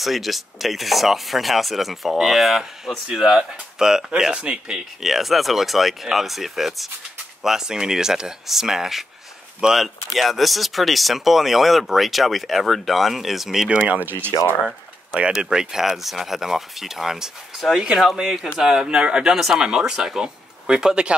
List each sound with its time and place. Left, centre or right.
0.0 s speech: centre
5.0 s speech: centre
10.1 s speech: centre
13.7 s speech: right
15.3 s speech: centre